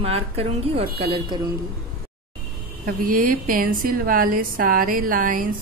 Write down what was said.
Mark करूंगी और colour करूंगी। अब ये पेंसिल वाले सारे लाइंस।